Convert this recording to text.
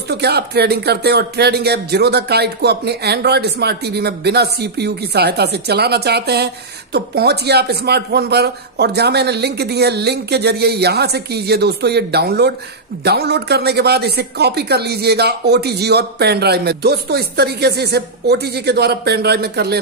दोस्तों क्या आप ट्रेडिंग करते हैं और trading app Zerodha kite को अपने Android smart TV में बिना सीपीयू की सहायता से चलाना चाहते हैं तो पहुंचिए आप स्मार्टफोन पर और जहां मैंने लिंक दी है लिंक के जरिए यहां से कीजिए दोस्तों ये डाउनलोड। डाउनलोड करने के बाद इसे कॉपी कर लीजिएगा ओटीजी और पेन ड्राइव में। दोस्तों इस तरीके से इसे ओटीजी के द्वारा पेन ड्राइव में कर लेना।